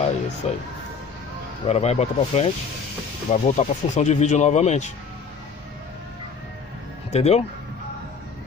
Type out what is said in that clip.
Isso aí. Agora vai, bota pra frente. Vai voltar pra função de vídeo novamente. Entendeu?